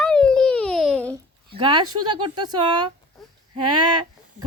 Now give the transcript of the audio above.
ঘাস সোজা করতেছ? হ্যাঁ।